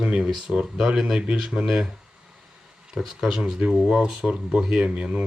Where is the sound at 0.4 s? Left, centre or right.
Centre.